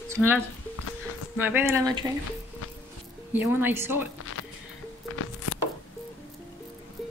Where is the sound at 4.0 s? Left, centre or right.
Left.